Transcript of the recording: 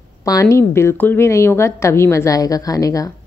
पानी बिल्कुल भी नहीं होगा तभी मज़ा आएगा खाने का।